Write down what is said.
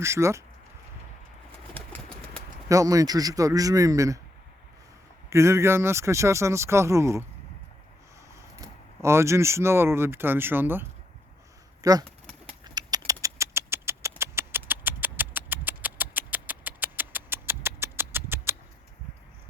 Güçlüler. Yapmayın çocuklar, üzmeyin beni. Gelir gelmez kaçarsanız kahrolurum. Ağacın üstünde var orada bir tane şu anda. Gel.